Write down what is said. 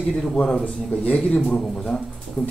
길이를 구하라 그랬으니까 얘 길이 물어본 거잖아. 그럼.